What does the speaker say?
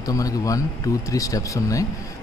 మొత్తం మనకి 1 2 3 స్టెప్స్ ఉన్నాయి.